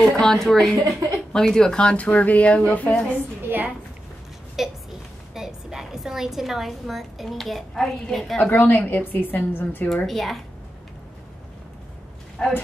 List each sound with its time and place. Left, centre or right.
0.0 s a woman's voice: centre; by 3.0 s left
3.2 s a sound: right
4.6 s a sound: centre
5.3 s a woman's voice: centre
8.5 s a woman's voice: left
10.0 s a woman's voice: centre
12.4 s speech: centre